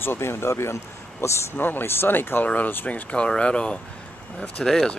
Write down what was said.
BMW in what's normally sunny Colorado Springs, Colorado. I have today as a